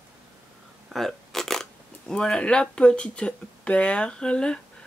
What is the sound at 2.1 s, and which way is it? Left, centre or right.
Speech, centre.